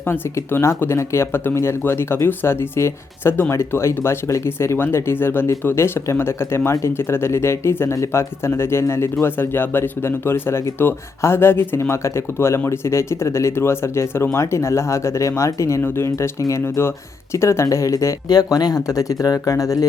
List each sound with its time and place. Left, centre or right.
0.0 s speech: left
15.8 s speech: left